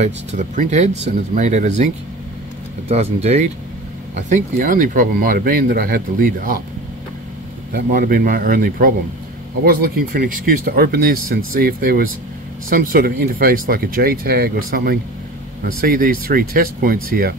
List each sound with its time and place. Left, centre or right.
0.0 s speech: right
2.9 s speech: right
7.7 s speech: right